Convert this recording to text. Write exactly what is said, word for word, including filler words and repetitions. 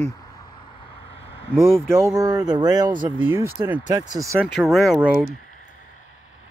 Moved over the rails of the Houston and Texas Central Railroad.